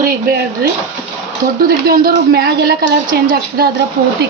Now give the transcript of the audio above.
ಬೇಡ್ರಿ. ದೊಡ್ಡದಿದ್ವಿ ಅಂದ್ರೆ ಮ್ಯಾಗೆಲ್ಲ colour change ಆಗ್ತದೆ, ಅದ್ರ ಪೂರ್ತಿ.